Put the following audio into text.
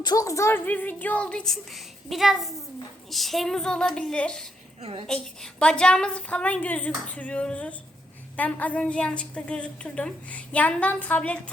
Çok zor bir video olduğu için biraz şeyimiz olabilir. Evet. Bacağımızı falan gözüktürüyoruz. Ben az önce yanlışlıkla gözüktürdüm. Yandan tablet.